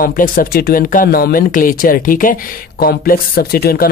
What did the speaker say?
Complex substituent का nomenclature, ठीक है, कॉम्प्लेक्स सब्स्टिट्यूएंट का।